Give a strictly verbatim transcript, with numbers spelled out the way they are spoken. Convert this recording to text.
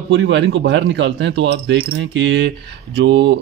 पूरी वायरिंग को बाहर निकालते हैं तो आप देख रहे हैं कि जो।